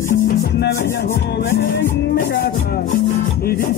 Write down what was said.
Una bella joven me casa y dice.